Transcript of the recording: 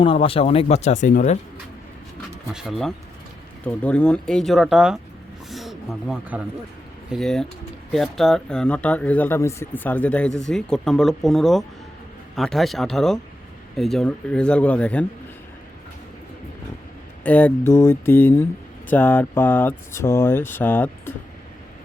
ওনার বাসায় অনেক বাচ্চা আছে এই নরের, মাশাল্লাহ। তো ডোরেমন এই জোড়াটা মা খারান, এই যে পেয়ারটার নটার রেজাল্ট আমি সার্চ দিয়ে দেখাইতেছি। কোড নাম্বার হলো 15 28 18। এই যে রেজাল্টগুলো দেখেন, 1 2 3 4 5 6 7।